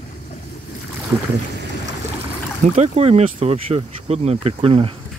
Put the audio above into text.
Супер. Ну, такое место вообще шкодное, прикольное.